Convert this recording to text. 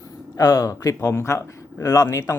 คลิปผมครับรอบนี้ต้อง